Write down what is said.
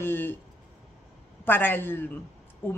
Para el